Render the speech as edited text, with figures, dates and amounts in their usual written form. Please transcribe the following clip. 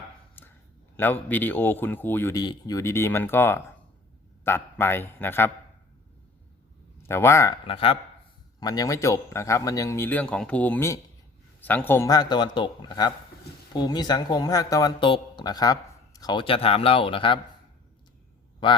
แล้ววิดีโอคุณครูอยู่ดีอยู่ดีๆ มันก็ ตัดไปนะครับ แต่ว่านะครับ มันยังไม่จบนะครับ มันยังมีเรื่องของภูมิ สังคมภาคตะวันตกนะครับ ภูมิสังคมภาคตะวันตกนะครับ เขาจะถามเรานะครับ ว่า